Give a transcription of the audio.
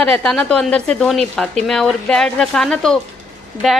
रहता ना तो अंदर से धो नहीं पाती मैं, और बेड रखा ना तो बेड।